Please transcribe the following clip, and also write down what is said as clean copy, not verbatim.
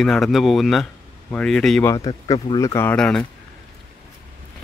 നടന്നു പോകുന്ന വഴിയുടെ ഈ ഭാഗത്തൊക്കെ ഫുള്ള് കാടാണ്.